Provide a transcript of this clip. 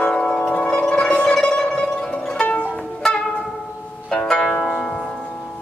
(no speech)